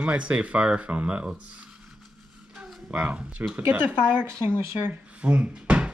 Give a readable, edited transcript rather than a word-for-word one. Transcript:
You might say fire foam. That looks... Wow. Should we put that? Get the fire extinguisher. Boom.